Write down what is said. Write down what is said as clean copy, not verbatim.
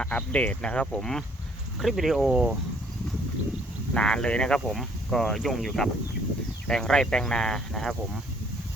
อัปเดตนะครับผม คลิปวิดีโอ นานเลยนะครับผมก็ยุ่งอยู่กับ แปลงไร่แปลงนานะครับผม